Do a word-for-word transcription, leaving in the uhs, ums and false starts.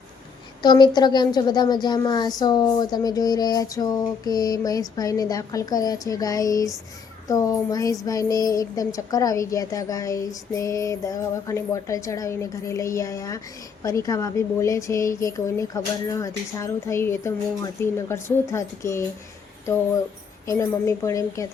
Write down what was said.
તો મિત્રો, કેમ છો બધા? મજામાં હશો? તમે જોઈ રહ્યા છો કે મહેશભાઈને દાખલ કર્યા છે ગાઈસ. તો મહેશભાઈને એકદમ ચક્કર આવી ગયા હતા ગાઈસ, ને દવાખાને બોટલ ચડાવીને ઘરે લઈ આવ્યા. પરીખા ભાભી બોલે છે કે કોઈને ખબર ન હતી, સારું થયું એ તો હું હતી, નકર શું થોત કે. તો એમના મમ્મી પણ એમ કહેતા.